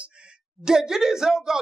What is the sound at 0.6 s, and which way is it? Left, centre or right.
Speech, centre.